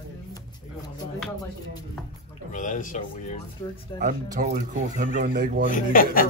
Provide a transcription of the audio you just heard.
Bro, that is so weird. I'm totally cool with him going neg 1 and you getting.